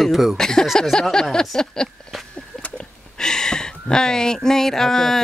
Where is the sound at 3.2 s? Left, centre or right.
Centre.